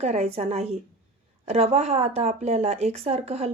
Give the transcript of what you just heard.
करायचा नाही. रवा हा आता आपल्याला एकसारखं.